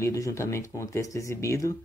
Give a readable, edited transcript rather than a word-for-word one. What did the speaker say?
Lido juntamente com o texto exibido.